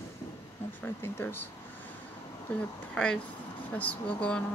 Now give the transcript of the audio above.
I think there's a pride festival going on.